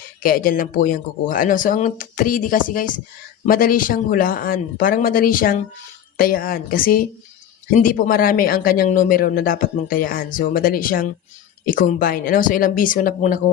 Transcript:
Kaya dyan lang po yan kukuha. Ano, so ang 3D kasi guys, madali siyang hulaan. Parang madali siyang tayaan kasi hindi po marami ang kanyang numero na dapat mong tayaan. So madali siyang i-combine. Ano, so ilang biso na pong nakuha.